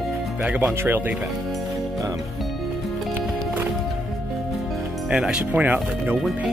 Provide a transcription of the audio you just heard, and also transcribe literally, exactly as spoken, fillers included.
Vagabond Trail Daypack. Um, and I should point out that no one paid.